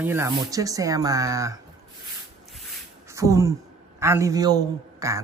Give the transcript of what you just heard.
Như là một chiếc xe mà full Alivio cả.